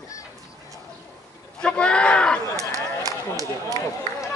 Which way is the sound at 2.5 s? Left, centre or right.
Right.